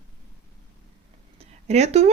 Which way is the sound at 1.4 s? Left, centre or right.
Right.